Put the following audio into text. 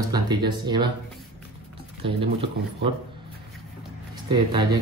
Las plantillas EVA, también de mucho confort. Este detalle.